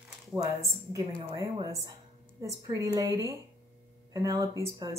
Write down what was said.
Was giving away was this pretty lady, Penelope's